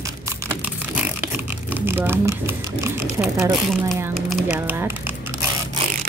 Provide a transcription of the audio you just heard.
Di bawahnya saya taruh bunga yang menjalar.